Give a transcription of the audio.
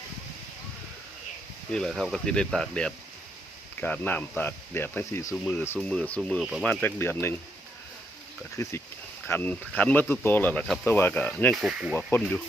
นี่แหละครับ ก็สิได้ตากแดด กาดน้ำตากแดดจั่งซี้ซุมื้อ ซุมื้อ ซุมื้อ ประมาณจักเดือนหนึ่ง ก็คือสิขันหมดทุกโตแล้วล่ะครับ แต่ว่าก็ยังกลัวๆ คนอยู่